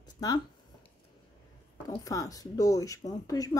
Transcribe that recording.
tá? Então, faço 2 pontos